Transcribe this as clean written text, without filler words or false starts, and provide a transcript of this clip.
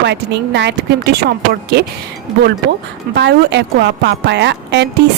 Whitening night ক্রিমটি সম্পর্কে বলবো। Bio aqua papaya anti